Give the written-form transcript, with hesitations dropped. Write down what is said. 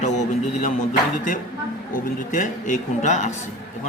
ও বিন্দু দিলাম মধ্যবিন্দুতে, ও বিন্দুতে এই কোণটা আসছে। এখন।